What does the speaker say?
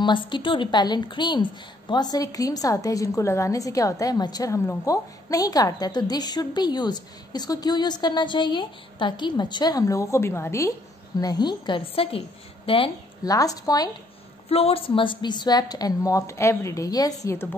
Mosquito repellent creams, बहुत सारे creams आते हैं जिनको लगाने से क्या होता है, मच्छर हम लोगों को नहीं काटता है। तो this should be used. इसको क्यों यूज करना चाहिए? ताकि मच्छर हम लोगों को बीमारी नहीं कर सके। Then last point, floors must be swept and mopped every day. Yes, ये तो।